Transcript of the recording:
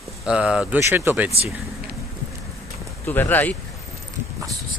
200 pezzi. Tu verrai?